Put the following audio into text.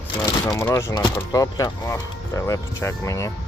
У нас заморожена картопля. О, прилип чек мені.